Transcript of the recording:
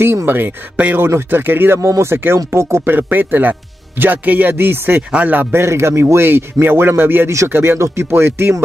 timbre. Pero nuestra querida Momo se queda un poco perpetela, ya que ella dice: a la verga, mi güey, mi abuela me había dicho que habían dos tipos de timbre.